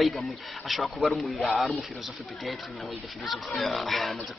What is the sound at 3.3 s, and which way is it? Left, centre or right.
Speech, centre.